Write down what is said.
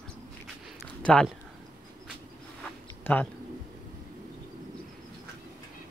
تعال تعال.